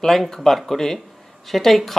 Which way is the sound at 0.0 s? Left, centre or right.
Centre.